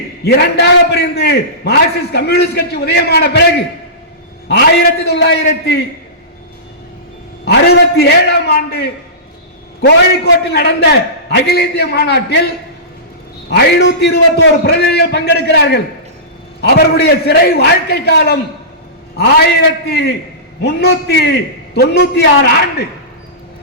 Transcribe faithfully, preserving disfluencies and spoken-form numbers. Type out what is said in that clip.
இரண்டாக பிரிந்து Marxist communist கட்சி உதயமான பிறகு ஆயிரத்தி தொள்ளாயிரத்தி அறுபத்தி ஏழாம் ஆண்டு கோழிக்கோட்டில் நடந்த அகில இந்திய மாநாட்டில் ஐநூத்தி இருபத்தோரு பிரதிநிதிகள் பங்கெடுக்கிறார்கள். அவர்களுடைய சிறை வாழ்க்கை காலம் ஆயிரத்தி முன்னூத்தி தொண்ணூத்தி ஆறு ஆண்டு.